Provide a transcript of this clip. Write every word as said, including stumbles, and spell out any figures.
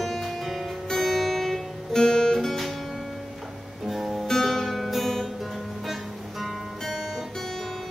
(no speech)